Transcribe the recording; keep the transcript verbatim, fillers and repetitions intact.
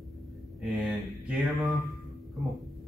And Gamma, come on.